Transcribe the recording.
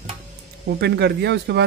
Open कर दिया। उसके बाद।